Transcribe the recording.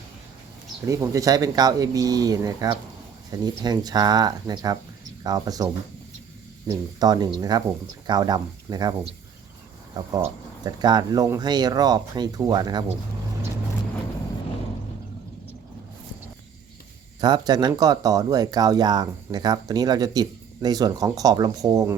ทีนี้ผมจะใช้เป็นกาว AB นะครับ ชนิดแห้งช้านะครับ กาวผสม 1 ต่อ 1 นะครับผมกาวดำนะครับผม แล้วก็จัดการลงให้รอบให้ทั่วนะครับผม ครับจากนั้นก็ต่อด้วยกาวยางนะครับ ตอนนี้เราจะติดในส่วนของขอบลำโพง